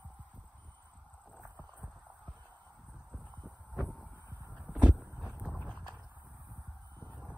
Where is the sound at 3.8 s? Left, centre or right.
Centre.